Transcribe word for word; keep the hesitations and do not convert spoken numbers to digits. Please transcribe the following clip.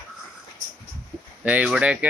ദേ ഇവിടെയൊക്കെ.